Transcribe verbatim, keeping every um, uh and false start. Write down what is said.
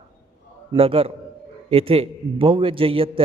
नगर येथे भव्य जय्यत.